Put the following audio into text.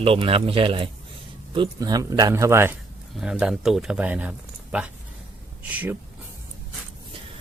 ลมนะครับไม่ใช่อะไร ปุ๊บนะครับ ดันเข้าไปนะครับดันตูดเข้าไปนะครับไป ชึบ